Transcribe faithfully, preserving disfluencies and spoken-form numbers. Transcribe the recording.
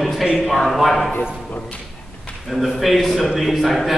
Take our life. In the face of these identities.